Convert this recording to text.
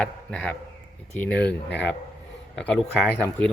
นะครับอีกทีหนึ่งนะครับ แล้วก็ลูกค้าให้ทำพื้น